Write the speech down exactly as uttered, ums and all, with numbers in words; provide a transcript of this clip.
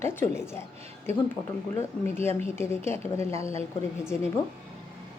চলে যায়। দেখুন, পটলগুলো মিডিয়াম হিটে রেখে একেবারে লাল লাল করে ভেজে নেব।